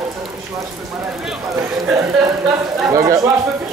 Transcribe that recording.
רגע.